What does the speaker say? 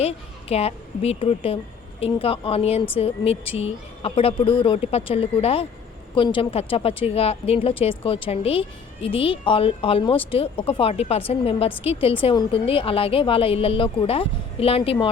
Beetroot, ఇంకా onions, మిర్చి, అప్పుడప్పుడు రోటి పచ్చళ్ళు కూడా కొంచెం కచ్చాపచ్చిగా దీంట్లో చేసుకోవచ్చండి. ఇది ఆల్మోస్ట్ ఒక 40% మెంబర్స్కి తెలిసే ఉంటుంది. అలాగే వాళ్ళ ఇళ్ళల్లో కూడా ఇలాంటి.